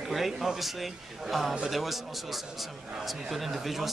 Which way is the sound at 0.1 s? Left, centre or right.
Centre.